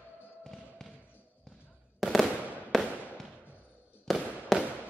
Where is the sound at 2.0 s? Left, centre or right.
Centre.